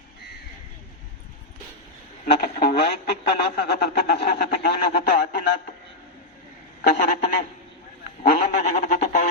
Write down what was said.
नक्कीच वैयक्तिक पहिल्या संघातर्फे दुसरे शतक घेऊन येतो आदिनाथ. कशा रीतीने गोलंदाजी करत होतो पाहूया.